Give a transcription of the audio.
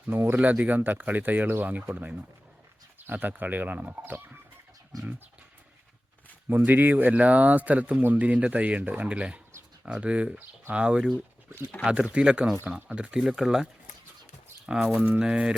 100-ലധികം തക്കാളി തൈകൾ വാങ്ങിക്കൊടുന്നിരുന്നു. ആ തക്കാളികളാണ് മൊത്തം. മുന്തിരി എല്ലാ സ്ഥലത്തും മുന്തിരിന്റെ തൈയുണ്ട്, കണ്ടില്ലേ? അത് ആ ഒരു അതിർത്തിയിലൊക്കെ നോക്കണം. അതിർത്തിയിലൊക്കെ ഉള്ള 1,